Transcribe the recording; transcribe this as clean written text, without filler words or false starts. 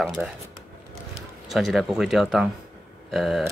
的，穿起来不会掉裆。